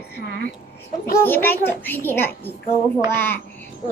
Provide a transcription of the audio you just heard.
นะคะ รีบไล่จบให้พี่หน่อยดีกว่า